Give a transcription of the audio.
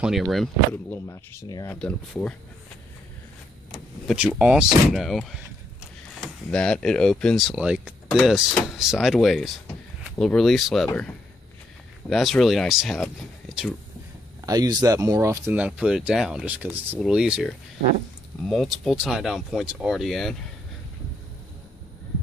Plenty of room. Put a little mattress in here. I've done it before. But you also know that it opens like this, sideways. Little release lever. That's really nice to have. I use that more often than I put it down just because it's a little easier. Multiple tie down points already in.